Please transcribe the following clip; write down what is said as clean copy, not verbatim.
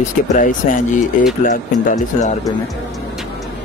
इसके प्राइस हैं जी 1,45,000 रुपये में।